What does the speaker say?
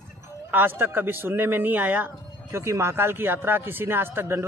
आज तक कभी सुनने में नहीं आया, क्योंकि महाकाल की यात्रा किसी ने आज तक दंडवत।